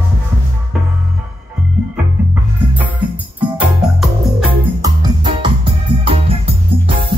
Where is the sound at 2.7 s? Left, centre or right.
Centre.